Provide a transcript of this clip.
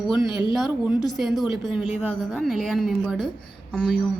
எல்லாரும் ஒன்று சேர்ந்து உழைப்பதன் விளைவாக தான் நிலையான மேம்பாடு அமையும்.